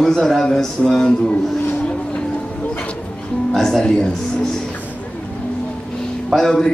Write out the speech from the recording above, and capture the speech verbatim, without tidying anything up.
Vamos orar abençoando as alianças. Pai, obrigado.